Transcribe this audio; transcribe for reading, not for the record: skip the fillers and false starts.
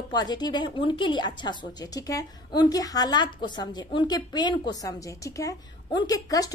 Positive रहे, उनके लिए अच्छा सोचे, ठीक है, उनके हालात को समझे, उनके पेन को समझे, ठीक है, उनके कष्ट।